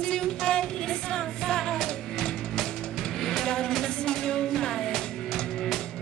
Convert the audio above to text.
Do hate, it's not a fight. You got a mess in your mind.